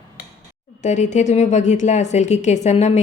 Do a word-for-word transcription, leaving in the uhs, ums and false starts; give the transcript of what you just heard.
तर इथे तुम्ही बघितलं असेल की केसांना.